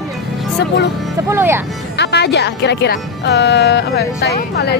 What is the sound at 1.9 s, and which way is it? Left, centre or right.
Speech, left.